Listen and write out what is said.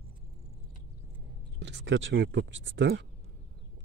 Прескачаме пъпчицата.